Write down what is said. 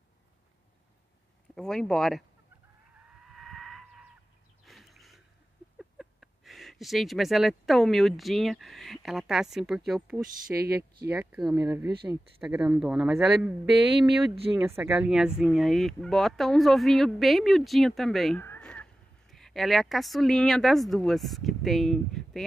Eu vou embora. Gente, mas ela é tão miudinha. Ela tá assim porque eu puxei aqui a câmera, viu, gente? Tá grandona. Mas ela é bem miudinha, essa galinhazinha aí. Bota uns ovinhos bem miudinhos também. Ela é a caçulinha das duas que tem. Tem.